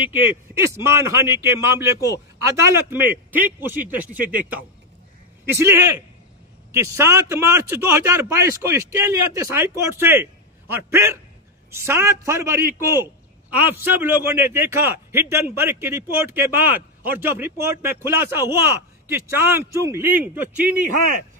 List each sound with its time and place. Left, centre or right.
0.7 s a man's voice: centre